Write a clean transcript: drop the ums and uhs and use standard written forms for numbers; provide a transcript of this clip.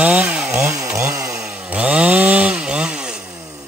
(no speech)